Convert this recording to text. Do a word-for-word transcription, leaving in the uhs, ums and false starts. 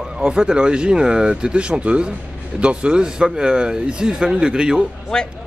En fait, à l'origine, tu étais chanteuse, danseuse, femme, euh, ici, famille de griots. Ouais.